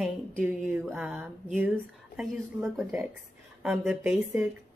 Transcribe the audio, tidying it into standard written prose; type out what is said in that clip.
Paint do you use? I use Liquidex. The basic.